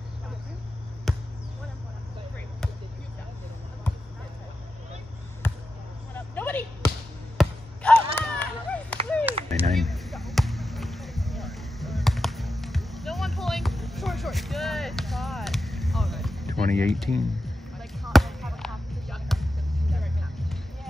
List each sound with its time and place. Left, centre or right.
1.1 s basketball bounce: centre
5.4 s basketball bounce: centre
6.1 s vehicle: centre
7.3 s basketball bounce: centre
9.3 s a sound: right
9.7 s basketball bounce: centre
16.7 s speech: centre
17.7 s basketball bounce: centre